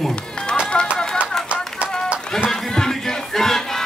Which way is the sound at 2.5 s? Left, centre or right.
Centre.